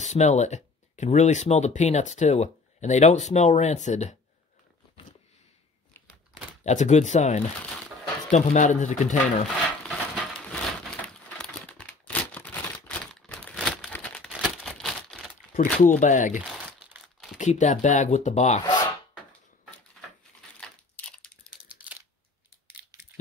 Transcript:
Smell it. Can really smell the peanuts too. And they don't smell rancid. That's a good sign. Let's dump them out into the container. Pretty cool bag. Keep that bag with the box.